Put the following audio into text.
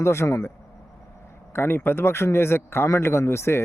సంతోషంగా ఉంది. కానీ ప్రతిపక్షం చేసే కామెంట్లు కానీ చూస్తే.